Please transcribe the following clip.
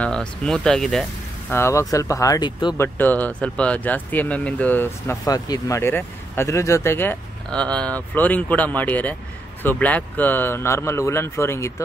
Smooth ಆಗಿದೆ. ಆವಾಗ ಸ್ವಲ್ಪ ಹಾರ್ಡ್ ಇತ್ತು, ಬಟ್ ಸ್ವಲ್ಪ ಜಾಸ್ತಿ mm ಇಂದು ಸ್ನಫ್ ಹಾಕಿ ಇದು ಮಾಡಿದ್ದಾರೆ. ಅದ್ರ ಜೊತೆಗೆ ಫ್ಲೋರಿಂಗ್ ಕೂಡ ಮಾಡಿದ್ದಾರೆ. So black normal woollen flooring ಇತ್ತು.